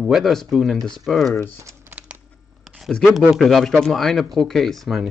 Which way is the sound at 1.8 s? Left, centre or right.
Centre.